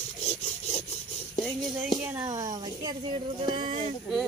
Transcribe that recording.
சரிங்க சரிங்க, நான் வக்கி அடிச்சுக்கிட்டு இருக்கிறேன்.